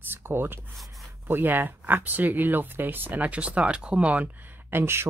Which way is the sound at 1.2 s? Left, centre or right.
Right.